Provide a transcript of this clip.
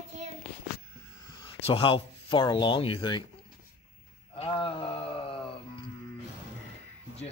So how far along you think?